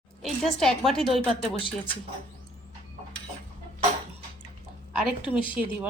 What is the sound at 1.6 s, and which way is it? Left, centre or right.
Speech, left.